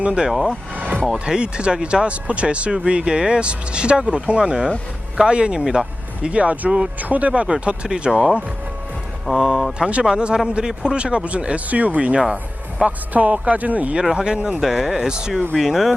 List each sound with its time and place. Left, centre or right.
0.0 s speech: right
0.3 s speech: centre
1.1 s speech: centre; by 7.4 s right
7.4 s speech: right
9.2 s speech: centre
10.1 s speech: right
13.1 s speech: right
14.0 s speech: centre
14.6 s speech: centre